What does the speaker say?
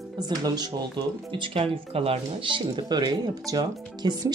Hazırlamış olduğum üçgen yufkalarını şimdi böreği yapacağım. Kesmiş.